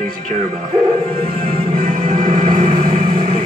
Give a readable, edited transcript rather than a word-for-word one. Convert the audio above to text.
Things you care about.